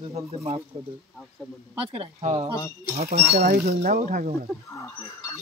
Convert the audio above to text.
चलते माफ कर दे। पाँच कराए। हाँ, पाँच कराई ना उठा के।